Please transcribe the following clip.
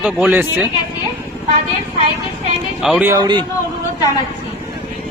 তো গোল এসছে। তাদের সাইকেল স্ট্যান্ডে আউড়ি, আউড়ি। অনুরোধ জানাচ্ছি।